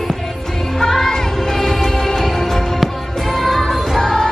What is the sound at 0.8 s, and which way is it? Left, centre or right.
Music, centre.